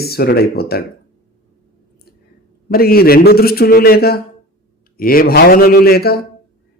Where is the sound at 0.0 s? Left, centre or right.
Left.